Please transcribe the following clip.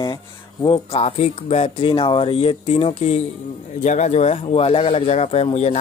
वो काफ़ी बेहतरीन है। और ये तीनों की जगह जो है वो अलग अलग जगह पे मुझे।